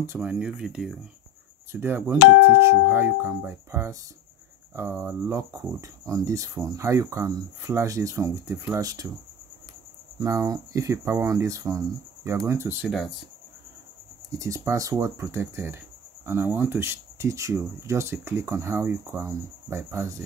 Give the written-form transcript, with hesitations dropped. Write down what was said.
To my new video. Today I'm going to teach you how you can bypass lock code on this phone, how you can flash this phone with the flash tool. Now if you power on this phone, you are going to see that it is password protected, and I want to teach you just a click on how you can bypass it.